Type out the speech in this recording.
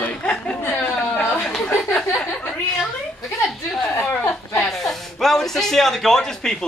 No. Really? We're gonna do tomorrow better. Well, we'll just see how the gorgeous people.